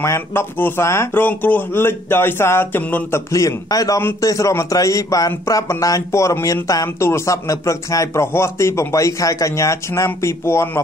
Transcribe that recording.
មាណ10គ្រួសាររងគ្រោះលិចដោយសារជំនន់ទឹកភ្លៀង។ ឯកឧត្តមទេសរដ្ឋមន្ត្រីបានប្រាប់បណ្ដាញព័ត៌មានតាមទូរស័ព្ទនៅព្រឹកថ្ងៃព្រហស្បតិ៍ទី8ខែកញ្ញាឆ្នាំ